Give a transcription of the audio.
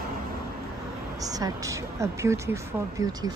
Such a beautiful, beautiful.